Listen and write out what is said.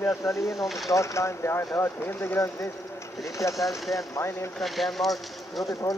Salin on the start line behind her, Tilde Grönqvist, Felicia Tellsten, Maj Nilsson, Denmark, Ruby.